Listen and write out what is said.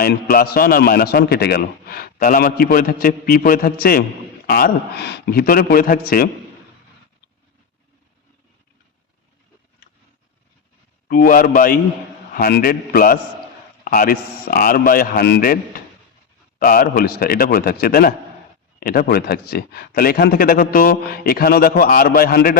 Plus one আর minus one কেটে গেল। তাহলে আমার কি পড়ে থাকছে? পি পড়ে থাকছে, আর ভিতরে পড়ে থাকছে 2R by 100 plus R by 100 তার হোল স্কোয়ার, এটা পড়ে থাকছে, তাই না? এটা পড়ে থাকছে। তাহলে এখান থেকে দেখো তো, এখানেও দেখো আর বাই 100।